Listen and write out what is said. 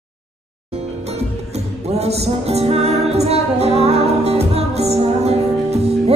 Well, sometimes I go out by myself.